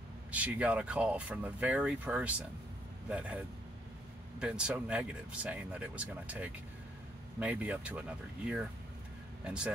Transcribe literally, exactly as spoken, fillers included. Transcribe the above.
She got a call from the very person that had been so negative, saying that it was gonna take maybe up to another year, and said,